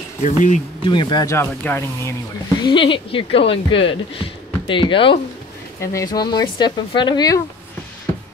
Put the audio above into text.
You're really doing a bad job at guiding me anywhere. You're going good. There you go. And there's one more step in front of you.